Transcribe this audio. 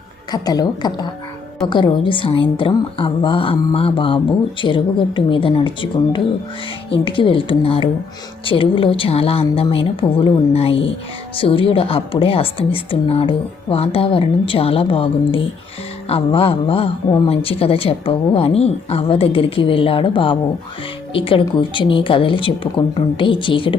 కథలో కథ. ఒకరోజు సాయంత్రం అవ్వ, అమ్మ, బాబు చెరువు గట్టు మీద నడుచుకుంటూ ఇంటికి వెళ్తున్నారు. చెరువులో చాలా అందమైన పువ్వులు ఉన్నాయి. సూర్యుడు అప్పుడే అస్తమిస్తున్నాడు. వాతావరణం చాలా బాగుంది. అవ్వ అవ్వ, ఓ మంచి కథ చెప్పవు అని అవ్వ దగ్గరికి వెళ్ళాడు బాబు. ఇక్కడ కూర్చుని కథలు చెప్పుకుంటుంటే చీకటి.